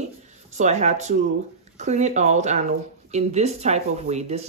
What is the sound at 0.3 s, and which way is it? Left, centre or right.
Speech, right.